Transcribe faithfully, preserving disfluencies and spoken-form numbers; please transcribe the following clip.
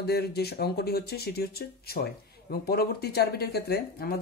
যে অঙ্কটি হচ্ছে সেটি হচ্ছে ছয়। এবং পরবর্তী চার বিটের ক্ষেত্রে আমাদের।